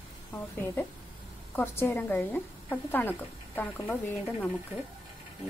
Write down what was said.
Of ചെയ്ത് കുറച്ച് നേരം കഴിഞ്ഞ് അത് തണുക്കും. തണുക്കുമ്പോൾ വീണ്ടും നമുക്ക് ഈ